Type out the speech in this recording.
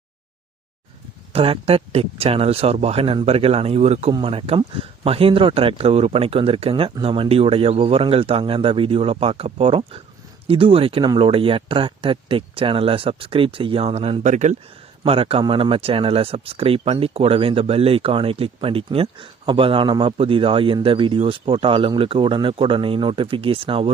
Tractor tech channel சார்பாக நண்பர்கள் அனைவருக்கும் வணக்கம். மகேந்திரா டிராக்டர் விற்பனைக்கு வந்திருக்குங்க. இந்த வண்டியுடைய விவரங்கள் தாங்க அந்த வீடியோவில் பார்க்க போகிறோம். இதுவரைக்கும் நம்மளுடைய டிராக்டர் டெக் சேனலை சப்ஸ்கிரைப் செய்யாத நண்பர்கள் மறக்காமல் நம்ம சேனலை சப்ஸ்கிரைப் பண்ணி கூடவே இந்த பெல் ஐக்கானை கிளிக் பண்ணிக்கங்க. அப்போ தான் நம்ம புதிதாக எந்த வீடியோஸ் போட்டாலும் உங்களுக்கு உடனுக்குடனே நோட்டிஃபிகேஷனாக.